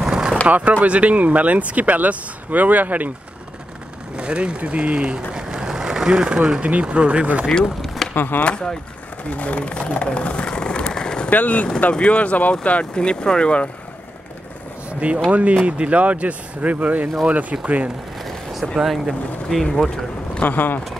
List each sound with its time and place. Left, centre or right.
0.1 s vehicle: centre
0.5 s speech: right
4.2 s speech: right
7.8 s a sound: centre
8.1 s speech: left
8.5 s speech: left
9.3 s vehicle: left; by 11.2 s centre
11.2 s speech: left
12.9 s speech: left
15.0 s speech: right
18.8 s speech: centre
19.6 s speech: centre
20.4 s speech: left